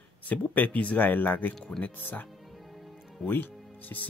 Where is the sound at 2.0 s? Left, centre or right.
Left.